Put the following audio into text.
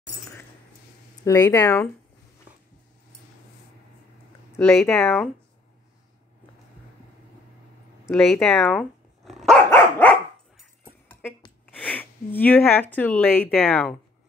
Lay down. Lay down. Lay down. You have to lay down.